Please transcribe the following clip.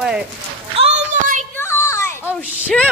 Wait. Oh my god! Oh shoot!